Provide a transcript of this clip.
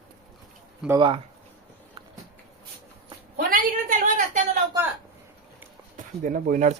बाबा. हो ना, इकडे चालू रस्त्यानं लवकर. दे ना बोईनाड.